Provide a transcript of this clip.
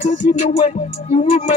Cause you know what? You were my